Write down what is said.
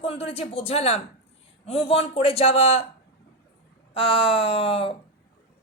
ধরে যে বোঝালাম, মুভ অন করে যাওয়া।